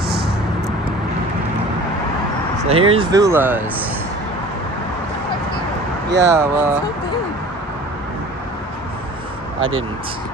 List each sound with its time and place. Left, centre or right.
2.7 s speech: centre
6.2 s speech: centre
9.6 s speech: right